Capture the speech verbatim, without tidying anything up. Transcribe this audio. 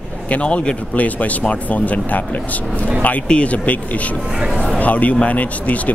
can all get replaced by smartphones and tablets. I T is a big issue. How do you manage these devices?